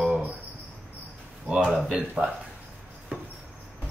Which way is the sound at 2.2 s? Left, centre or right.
Centre.